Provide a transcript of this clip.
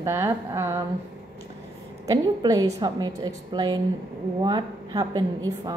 That can you please help me to explain what happened if